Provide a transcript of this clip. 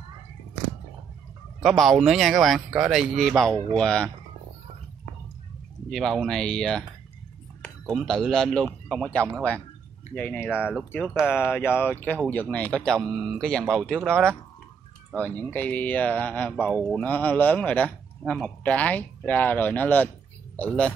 Có bầu nữa nha các bạn, có đây dây bầu, dây bầu này cũng tự lên luôn, không có trồng các bạn. Dây này là lúc trước do cái khu vực này có trồng cái dàn bầu trước đó đó, rồi những cây bầu nó lớn rồi đó, nó mọc trái ra rồi nó lên, tự lên.